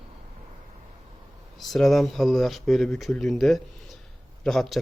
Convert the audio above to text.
Sıradan halılar böyle büküldüğünde rahatça.